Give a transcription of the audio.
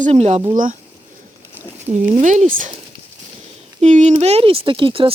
Земля була. І він виліз. І він виріс такий красивий.